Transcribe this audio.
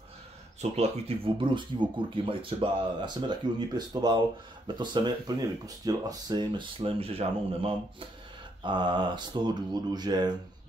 Jsou to takový ty obrovský okurky, mají třeba, já jsem je taky loni pěstoval, letos jsem je úplně vypustil, asi myslím, že žádnou nemám. A z toho důvodu, že